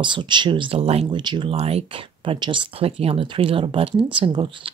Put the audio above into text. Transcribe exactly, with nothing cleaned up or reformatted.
Also choose the language you like by just clicking on the three little buttons and go.